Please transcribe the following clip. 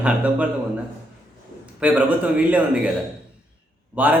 అర్థం పర్థం ఉందా? పోయి ప్రభుత్వం వీళ్ళే ఉంది కదా. భారత్.